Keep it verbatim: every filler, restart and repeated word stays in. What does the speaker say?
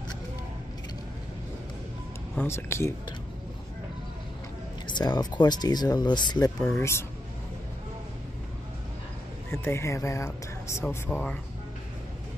Those are cute. So, of course, these are little slippers that they have out so far.